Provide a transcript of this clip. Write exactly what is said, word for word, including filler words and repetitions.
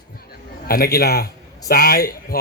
อ่านักกีฬาซ้ายพอ